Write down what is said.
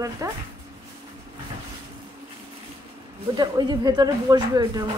কালারটা ওটা ওই যে ভেতরে বসবে ওইটার মধ্যে।